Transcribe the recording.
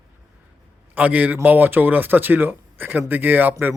আগের মাওয়া চৌরাস্তা ছিল, এখান থেকে আপনার।